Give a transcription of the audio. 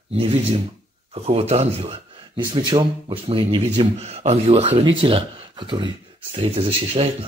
не видим какого-то ангела, не с мечом, может, мы не видим ангела-хранителя, который стоит и защищает нас.